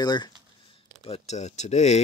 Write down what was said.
But today